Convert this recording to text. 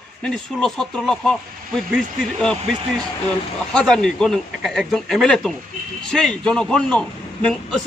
Nini 16-17 lokho, 20-30 hajar ni go nwng ekjon MLA tongo. Sei jonogonno nwng.